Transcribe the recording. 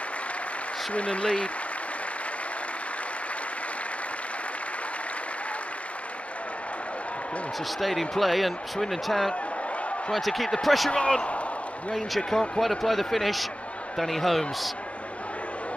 Swindon lead. Clearance has stayed in play, and Swindon Town trying to keep the pressure on. Ranger can't quite apply the finish. Danny Holmes.